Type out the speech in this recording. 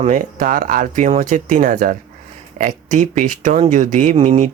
তার আরপিএম হচ্ছে 3000। একটি পিস্টন যদি মিনিট।